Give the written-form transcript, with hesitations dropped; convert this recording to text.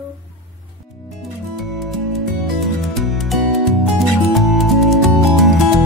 (no speech)